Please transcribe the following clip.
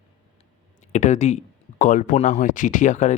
এটা যদি গল্প না হয় চিঠি আকারে।